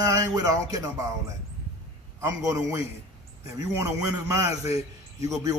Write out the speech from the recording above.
I ain't with it. I don't care nothing about all that. I'm going to win. If you want a winner's mindset, you're going to be.